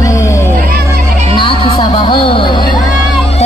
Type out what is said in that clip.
ना खिसाबा हो।